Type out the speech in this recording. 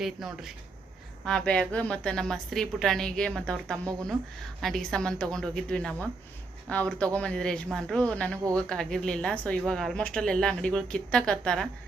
ಐತೆ ನೋಡ್ರಿ ಆ ಬ್ಯಾಗ್. ಮತ್ತು ನಮ್ಮ ಸ್ತ್ರೀ ಪುಟಾಣಿಗೆ ಮತ್ತು ಅವ್ರ ತಮ್ಮಗೂ ಅಡುಗೆ ಸಾಮಾನು ತೊಗೊಂಡು ಹೋಗಿದ್ವಿ ನಾವು. ಅವ್ರು ತೊಗೊಂಬಂದಿದ್ರು ಯಜಮಾನ್ರು, ನನಗೆ ಹೋಗೋಕ್ಕಾಗಿರಲಿಲ್ಲ. ಸೊ ಇವಾಗ ಆಲ್ಮೋಸ್ಟ್ ಅಲ್ಲೆಲ್ಲ ಅಂಗಡಿಗಳು ಕಿತ್ತಕತ್ತಾರ.